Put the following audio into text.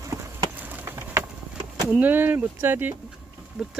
오늘 모짜리.